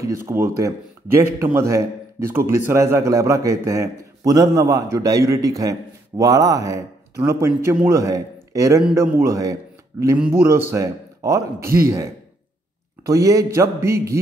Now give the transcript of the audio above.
जिसको बोलते हैं, ज्येष्ठ मध है जिसको ग्लिसराइजा ग्लैब्रा कहते हैं, पुनर्नवा जो डायूरेटिक है, वाड़ा है, तृणपंचमूल है, एरंडमूल है, नींबू रस है और घी है। तो ये जब भी घी